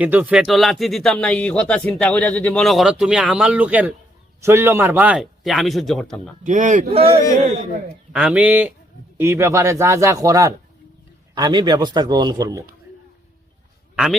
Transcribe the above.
কিন্তু ফেটো লাথি দিতাম না, এই কথা চিন্তা কইরা যদি মনে করো তুমি আমার লোকের শৈল্য মারবাই, তে আমি সহ্য করতাম না। আমি এই ব্যাপারে যা যা করার আমি ব্যবস্থা গ্রহণ করব। আমি।